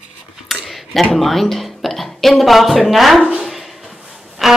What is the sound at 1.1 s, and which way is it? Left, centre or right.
A woman's voice, centre.